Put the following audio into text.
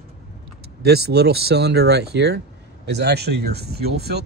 This little cylinder right here is actually your fuel filter.